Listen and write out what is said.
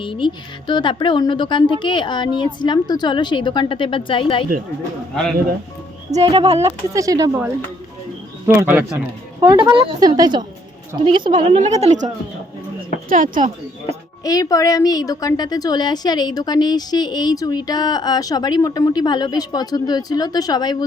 নেইনি। তো তারপরে অন্য দোকান থেকে নিয়েছিলাম। তো চলো সেই দোকানটাতে এবার যাই। যে এটা ভালো লাগতেছে সেটা বল। কোনোটা ভালো লাগতেছে না? তাই চ, যদি কিছু ভালো না লাগে তাহলে চ চ চ। এরপরে আমি এই দোকানটাতে চলে আসি, আর এই দোকানে এসে এই চুড়িটা সবারই মোটামুটি ভালো বেশ পছন্দ হয়েছিল। তো সবাই।